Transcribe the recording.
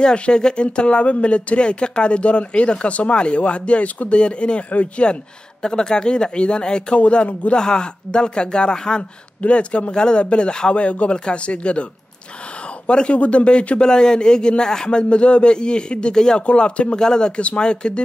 Ayaa sheegay in tallaabo militari ay ka qaadi doonaan ciidanka Soomaaliya waa haddii ay isku dayaan inay xoojiyaan dhaqdhaqaaqyada ciidan ay ka wadaan gudaha dalka, gaar ahaan duleedka magaalada Beled Xaawo ee gobolkaasi Gedo. Wararkii ugu dambeeyay Jubbaland ayaan eegaynaa. Axmed Madoobe iyo Xidig ayaa ku laabtay magaalada Kismaayo kadib.